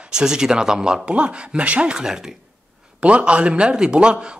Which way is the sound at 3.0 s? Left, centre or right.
Right.